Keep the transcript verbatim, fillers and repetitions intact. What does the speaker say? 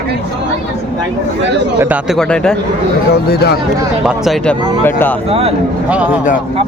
এ দাঁতে কটা এটা? দুই দাঁত। বাচ্চা এটা বেটা? দুই দাঁত।